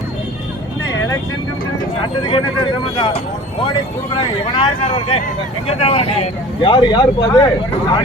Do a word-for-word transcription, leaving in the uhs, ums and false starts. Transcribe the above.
என்ன எலெக்ஷன் கமிஷனுக்கு சட்டத்துக்கு என்ன சார் சம்பந்தம்? நோட்டீஸ் கொடுக்குறாங்க. எவனா சார் வருது? எங்க சார் வரீங்க? யாரு யாரு பாது?